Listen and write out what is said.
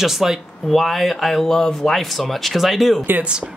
Just like why I love life so much, because I do. It's